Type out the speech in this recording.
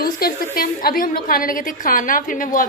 Use कर सकते हैं। अभी हम लोग खाने लगे थे खाना, फिर मैं वो।